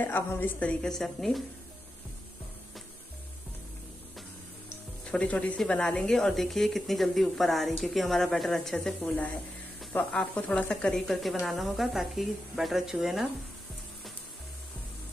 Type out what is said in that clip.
अब हम इस तरीके से अपनी छोटी छोटी सी बना लेंगे और देखिए कितनी जल्दी ऊपर आ रही है क्योंकि हमारा बैटर अच्छे से फूला है। तो आपको थोड़ा सा करीब करके बनाना होगा ताकि बैटर चुए ना।